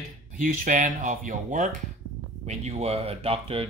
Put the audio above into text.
Huge fan of your work when you were a doctor.